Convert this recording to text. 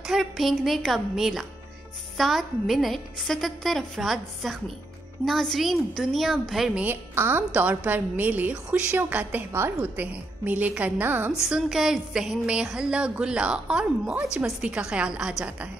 पत्थर फेंकने का मेला, 7 मिनट 77 अफराद जख्मी। नाजरीन, दुनिया भर में आम तौर पर मेले खुशियों का त्यौहार होते हैं। मेले का नाम सुनकर जहन में हल्ला गुल्ला और मौज मस्ती का ख्याल आ जाता है।